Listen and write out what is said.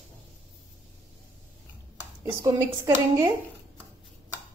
इसको मिक्स करेंगे।